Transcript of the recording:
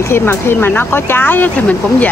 Khi mà nó có trái thì mình cũng dễ.